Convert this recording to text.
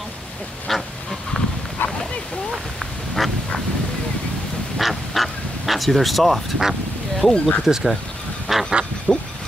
See, they're soft. Yeah. Oh, look at this guy. Oh.